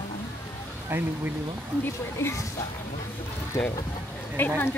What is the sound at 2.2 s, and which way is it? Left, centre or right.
Speech, left.